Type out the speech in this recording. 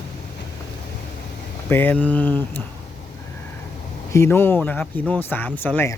เป็น ฮีโน่นะครับฮีโน่3สแลก